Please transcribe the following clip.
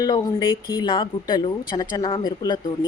ఉండే కీలా గుట్టలు చనచన మెరుపులతోని.